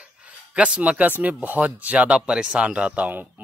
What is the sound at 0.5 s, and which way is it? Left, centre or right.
Speech, centre.